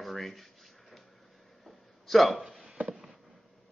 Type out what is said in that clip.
Range. So,